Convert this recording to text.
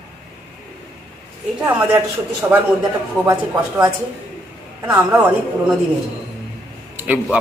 এটা আমাদের একটা সত্যি সবার মধ্যে একটা ক্ষোভ আছে, কষ্ট আছে, কারণ আমরা অনেক পুরোনো দিনের। এই।